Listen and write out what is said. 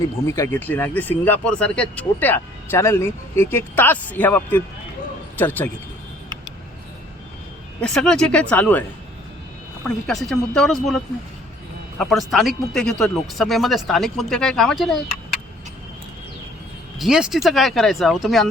भूमिका घेतली नाही. अगदी सिंगापूरसारख्या छोट्या चॅनलनी एक एक तास ह्या बाबतीत चर्चा घेतली. हे सगळं जे काही चालू आहे, आपण विकासाच्या मुद्द्यावरच बोलत नाही. आपण स्थानिक मुद्दे घेतोय. लोकसभेमध्ये स्थानिक मुद्दे काही कामाचे नाहीत. जीएसटीचं काय करायचं? अहो, तुम्ही.